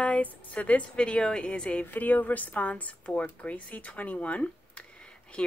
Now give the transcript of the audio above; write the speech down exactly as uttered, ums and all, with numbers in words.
Guys, so this video is a video response for Gracie twenty-one. Here.